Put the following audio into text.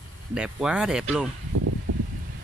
Đẹp quá đẹp luôn.